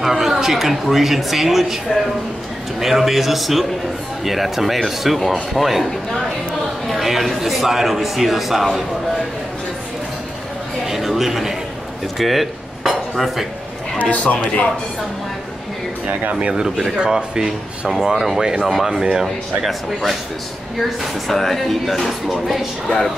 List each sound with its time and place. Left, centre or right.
0.0 s speech: centre
6.9 s speech: centre
10.9 s speech: centre
12.2 s dishes: centre
14.1 s speech: left
16.1 s speech: right
17.0 s speech: centre
18.7 s speech: centre
21.3 s speech: centre
22.3 s speech: centre